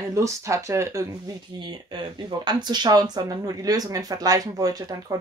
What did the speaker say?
Lust hatte, irgendwie die Übung anzuschauen, sondern nur die Lösungen vergleichen wollte, dann konnte